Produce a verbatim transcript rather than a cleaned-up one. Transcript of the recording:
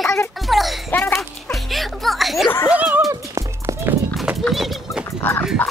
Empuk loh. Gimana mukanya? Empuk.